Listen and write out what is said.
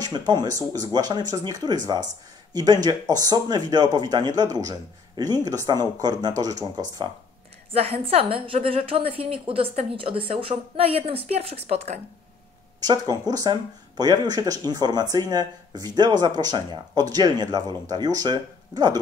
Pomysł zgłaszany przez niektórych z Was i będzie osobne wideo powitanie dla drużyn. Link dostaną koordynatorzy członkostwa. Zachęcamy, żeby rzeczony filmik udostępnić Odyseuszom na jednym z pierwszych spotkań. Przed konkursem pojawią się też informacyjne wideo zaproszenia, oddzielnie dla wolontariuszy, dla